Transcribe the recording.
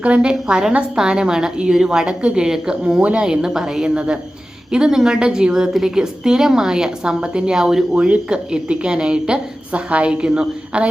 ശുക്രന്റെ ഭരണസ്ഥാനമാണ് ഈ ഒരു വടക്ക് കിഴക്ക് മൂല എന്ന് പറയുന്നത്. ഇത് നിങ്ങളുടെ ജീവിതത്തിലേക്ക് സ്ഥിരമായ സമ്പത്തിന്റെ ആ ഒരു ഒഴുക്ക് എത്തിക്കാനായിട്ട് സഹായിക്കുന്നു. അതായത്